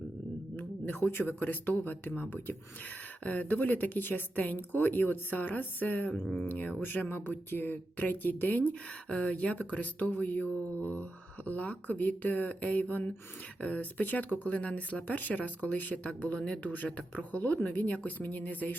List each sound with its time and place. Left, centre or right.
0.5 s speech: left
9.0 s speech: left